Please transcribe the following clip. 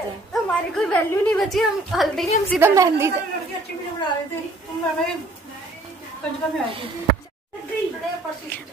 हमारी कोई वैल्यू नहीं बची, हम हल्दी नहीं, हम सीधा मेहंदी। लड़की अच्छी वीडियो बना रहे थे, तुम।